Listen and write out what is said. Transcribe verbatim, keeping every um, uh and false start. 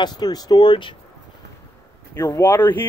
Pass-through storage, your water heater.